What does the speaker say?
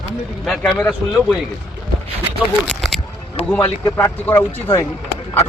Camera শুনলেও বয়ে গেছে। ঠিক তো ভুল? রঘু মালিককে প্রার্থী করা উচিত হয়নি।